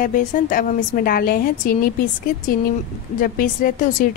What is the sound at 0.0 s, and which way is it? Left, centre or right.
A woman's voice, left.